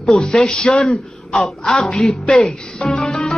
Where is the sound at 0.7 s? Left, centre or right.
Left.